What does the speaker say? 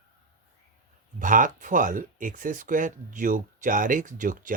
ভাগফল x square যোগ 4 x যোগ 4।